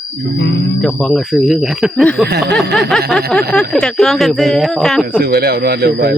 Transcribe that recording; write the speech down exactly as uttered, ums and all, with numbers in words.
เจ้าของก็ซื้อคือกัน จากกองกันซื้อกัน ซื้อไว้แล้วนอนเรียบร้อย